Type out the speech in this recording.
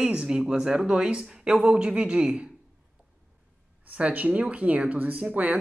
6,02, eu vou dividir 7.550